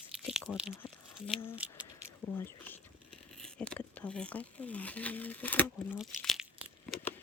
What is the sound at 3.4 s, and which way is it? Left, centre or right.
Speech, centre.